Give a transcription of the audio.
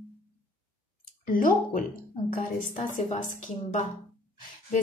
Locul în care stați se va schimba. Veți